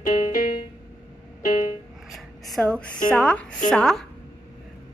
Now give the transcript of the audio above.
So, sa, sa.